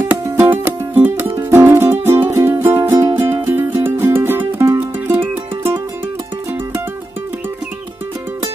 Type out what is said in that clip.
(no speech)